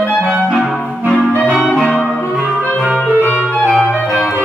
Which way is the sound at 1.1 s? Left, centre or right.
Left.